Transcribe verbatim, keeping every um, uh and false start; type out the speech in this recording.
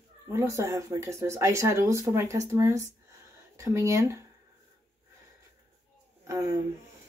What else do I have for my customers? Eyeshadows for my customers coming in. Um.